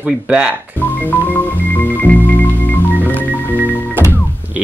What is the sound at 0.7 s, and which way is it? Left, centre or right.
Music, left.